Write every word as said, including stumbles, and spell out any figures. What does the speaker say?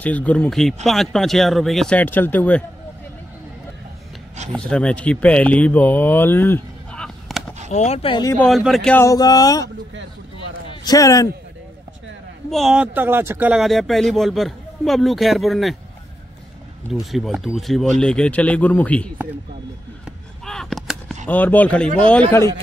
गुरमुखी पाँच पाँच हजार रुपए के सेट चलते हुए। तीसरा मैच की पहली बॉल और पहली बॉल पर क्या होगा? छह रन। बहुत तगड़ा छक्का लगा दिया पहली बॉल पर बबलू खैरपुर ने। दूसरी बॉल दूसरी बॉल लेके चले गुरमुखी और बॉल खड़ी बॉल खड़ी।